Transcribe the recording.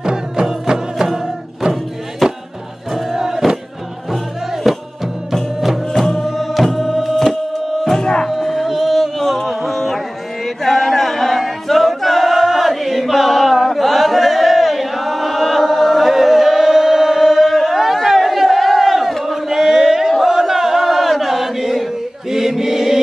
तिमी।